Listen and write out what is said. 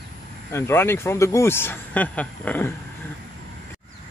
And running from the goose.